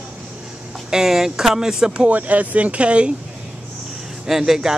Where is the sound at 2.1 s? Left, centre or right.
Right.